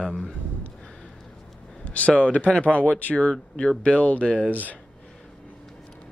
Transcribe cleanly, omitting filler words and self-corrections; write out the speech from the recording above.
So depending upon what your build is,